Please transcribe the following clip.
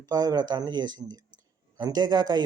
వ్రతాన్ని చేసింది. అంతేకాక.